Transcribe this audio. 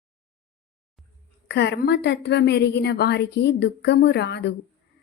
కర్మతత్వమెరిగిన వారికి దుఃఖము రాదు.